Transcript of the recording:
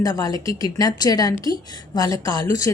వాళ్ళకి కిడ్నాప్ చేయడానికి వాళ్ళ కాళ్ళు.